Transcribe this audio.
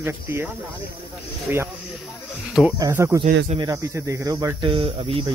व्यक्ति है। तो यहाँ तो ऐसा कुछ है जैसे मेरा पीछे देख रहे हो, बट अभी।